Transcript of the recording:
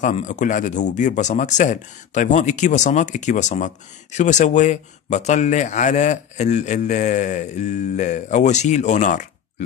كل عدد هو bir basamak سهل. طيب هون iki basamak، iki basamak، شو بسوي؟ بطلع على ال أول شيء ال onlar.